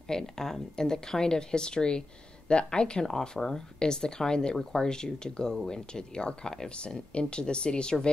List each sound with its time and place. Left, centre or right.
0.1 s speech: centre
3.1 s speech: centre